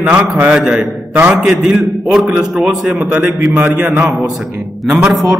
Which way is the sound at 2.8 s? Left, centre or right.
Centre.